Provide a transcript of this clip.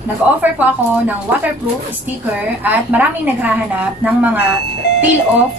Nag-offer po ako ng waterproof sticker at maraming naghahanap ng mga peel-off.